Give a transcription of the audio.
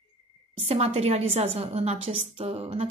Se materializează în acest